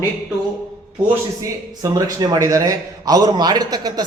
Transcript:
ನೆಟ್ಟು ಪೋಷಿಸಿ ಸಂರಕ್ಷಣೆ ಮಾಡಿದ್ದಾರೆ. ಅವರು ಮಾಡಿರ್ತಕ್ಕಂಥ.